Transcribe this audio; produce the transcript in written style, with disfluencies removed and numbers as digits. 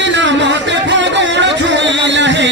ମତେ ଫଗୁଣ ଛୁଇଁଲା।